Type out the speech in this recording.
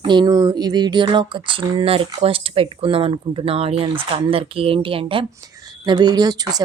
నేను ఈ వీడియోలో ఒక చిన్న రిక్వెస్ట్ పెట్టుకుందాం అనుకుంటున్నా ఆడియన్స్కి అందరికీ. ఏంటి అంటే, నా వీడియోస్ చూసే